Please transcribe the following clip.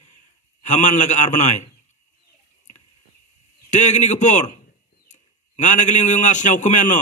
ha man la ka ar bnai. Te kani ka por nga na ka liang yong nga sñiaw kmen o.